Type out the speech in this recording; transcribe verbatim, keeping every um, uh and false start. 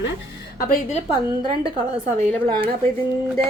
അപ്പോൾ ഇതിൽ പന്ത്രണ്ട് കളേഴ്സ് അവൈലബിൾ ആണ്. അപ്പോൾ ഇതിന്റെ.